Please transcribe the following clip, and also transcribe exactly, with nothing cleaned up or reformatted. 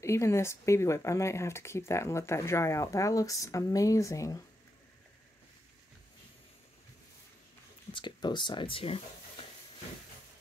Even this baby wipe, I might have to keep that and let that dry out. That looks amazing. Let's get both sides here.